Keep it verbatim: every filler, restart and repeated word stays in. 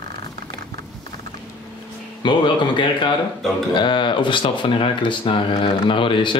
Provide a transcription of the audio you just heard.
Mo, welkom in Kerkrade. Dank u wel. Uh, overstap van Heracles naar, uh, naar Roda J C.